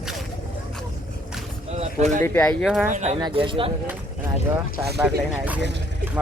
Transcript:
કુલદીપ આવી ગયો હે, ફઈના ઘેર જતો હતો અને આ જો ચાર બાર લઈને આવી ગયો.